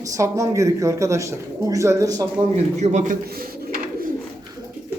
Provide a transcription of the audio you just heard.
Satmam gerekiyor arkadaşlar. Bu güzelleri satmam gerekiyor. Bakın.